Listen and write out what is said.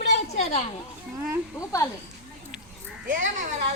ఇప్పుడే వచ్చారా? ఊపాలి.